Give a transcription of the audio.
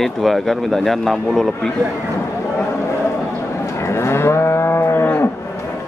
Ini dua ekor mintanya 60 lebih.